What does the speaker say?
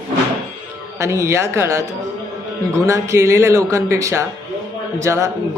आणि या काळात गुन्हा केलेल्या लोकांपेक्षा ज्याला